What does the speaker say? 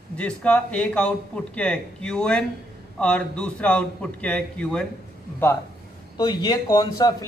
जिसका एक आउटपुट क्या है Qn और दूसरा आउटपुट क्या है Qn बार। तो ये कौन सा?